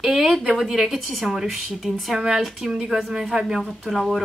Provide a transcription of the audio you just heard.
E devo dire che ci siamo riusciti, insieme al team di Cosmify abbiamo fatto un lavoro